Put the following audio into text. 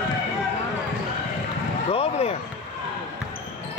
Go over there.